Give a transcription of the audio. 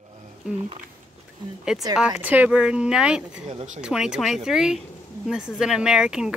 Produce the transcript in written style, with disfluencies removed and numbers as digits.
It's October 9th, 2023, and this is an American